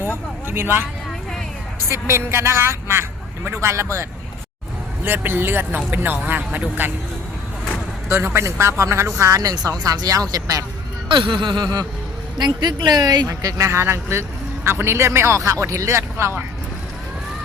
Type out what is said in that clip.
กี่มิลวะ10 มิลกันนะคะ มาเดี๋ยวมาดูกันระเบิด เลือดเป็นเลือดหนองเป็นหนองค่ะ มาดูกัน โดนเข้าไปหนึ่งป้าพร้อมนะคะลูกค้า1 2 3 4 5 6 7 8 ดังกึกเลย มันกึกนะคะดังกึกอ่ะคนนี้เลือดไม่ออกค่ะ อดเห็นเลือดพวกเราอ่ะ